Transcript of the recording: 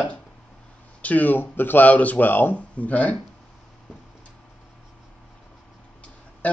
To the cloud as well, okay?